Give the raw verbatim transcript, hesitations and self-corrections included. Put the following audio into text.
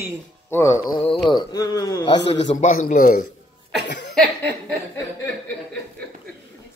What? What? What? I said get some boxing gloves.